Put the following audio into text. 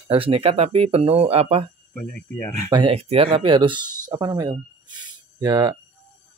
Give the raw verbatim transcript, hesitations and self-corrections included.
Harus nekat tapi penuh apa? Banyak ikhtiar. Banyak ikhtiar, tapi harus apa namanya, Om? Ya.